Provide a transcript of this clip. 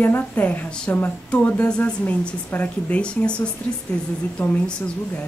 Na Terra chama todas as mentes para que deixem as suas tristezas e tomem os seus lugares.